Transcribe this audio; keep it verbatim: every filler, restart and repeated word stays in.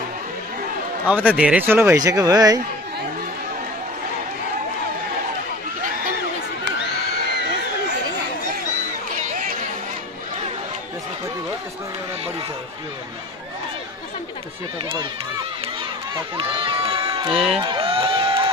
अब त धेरै ठुलो भइसक्यो भयो है। त्यसको कति भयो? त्यसको एउटा बढी छ, यो त्यो सेतोको बढी छ। ए।